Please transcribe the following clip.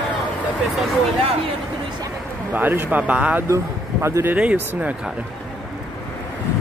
Vários babados. Madureira é isso, né, cara?